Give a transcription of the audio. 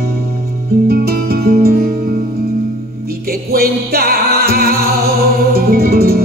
Y te cuenta.